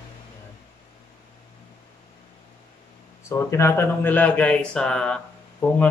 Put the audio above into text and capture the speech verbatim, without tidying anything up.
Ayan. So tinatanong nila guys uh, kung